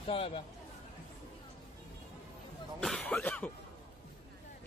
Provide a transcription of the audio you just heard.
下来呗。